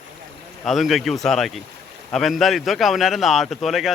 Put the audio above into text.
അതും കക്കി ഉസാറാക്കി. അപ്പോൾ എന്തായാലും ഇതൊക്കെ അവനാരെ നാട്ടിത്തോലൊക്കെ.